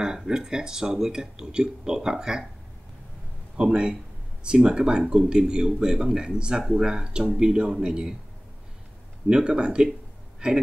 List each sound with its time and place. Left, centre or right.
0.0 s speech: centre
3.5 s speech: centre
9.3 s speech: centre